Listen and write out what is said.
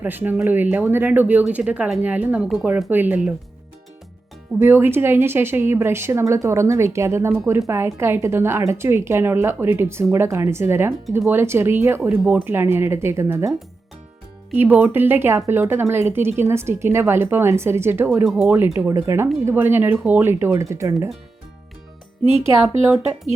പ്രശ്നങ്ങളുമില്ല. ഒന്ന് രണ്ട് ഉപയോഗിച്ചിട്ട് കളഞ്ഞാലും നമുക്ക് കുഴപ്പമില്ലല്ലോ. ഉപയോഗിച്ച് കഴിഞ്ഞ ശേഷം ഈ ബ്രഷ് നമ്മൾ തുറന്ന് വെക്കാതെ നമുക്കൊരു പാക്കായിട്ട് ഇതൊന്ന് അടച്ചു വയ്ക്കാനുള്ള ഒരു ടിപ്സും കൂടെ കാണിച്ചു തരാം. ഇതുപോലെ ചെറിയ ഒരു ബോട്ടിലാണ് ഞാൻ എടുത്തേക്കുന്നത്. ഈ ബോട്ടിലിന്റെ ക്യാപ്പിലോട്ട് നമ്മൾ എടുത്തിരിക്കുന്ന സ്റ്റിക്കിന്റെ വലുപ്പം അനുസരിച്ചിട്ട് ഒരു ഹോൾ ഇട്ട് കൊടുക്കണം. ഇതുപോലെ ഞാനൊരു ഹോൾ ഇട്ട് കൊടുത്തിട്ടുണ്ട്. ഇനി ഈ ക്യാപ്പിലോട്ട് ഈ